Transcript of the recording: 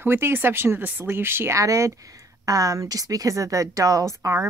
With the exception of the sleeve she added, just because of the doll's arm.